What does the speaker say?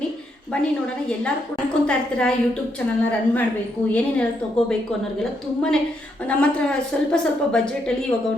ಬನ್ನಿ ನೋಡೋಣ. ಎಲ್ಲರೂ ಕೂಡ ಅನ್ಕೊಂತಾ ಇರ್ತೀರಾ, ಯೂಟ್ಯೂಬ್ ಚಾನಲ್ನ ರನ್ ಮಾಡಬೇಕು, ಏನೇನೆಲ್ಲ ತೊಗೋಬೇಕು ಅನ್ನೋರಿಗೆಲ್ಲ ತುಂಬಾ ನಮ್ಮ ಹತ್ರ ಸ್ವಲ್ಪ ಸ್ವಲ್ಪ ಬಜೆಟಲ್ಲಿ ಇವಾಗ.